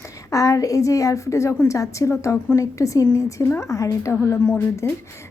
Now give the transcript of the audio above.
আর এই যে এয়ারপোর্টে যখন যাচ্ছিল তখন একটু সিন নিয়েছিল। আর এটা হলো মরুদের।